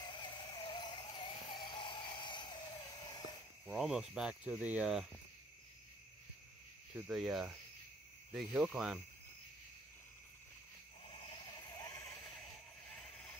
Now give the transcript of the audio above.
We're almost back to the big hill climb.